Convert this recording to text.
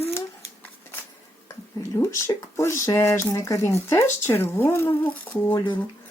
Капелюшик пожежника, він теж червоного кольору.